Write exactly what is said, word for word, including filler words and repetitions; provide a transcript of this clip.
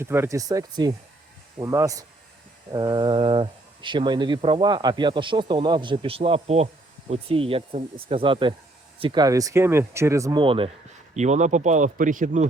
Четвертій секції у нас е, ще майнові права, а п'ята, шоста у нас вже пішла по оцій, як це сказати, цікавій схемі через МОНи. І вона попала в перехідну.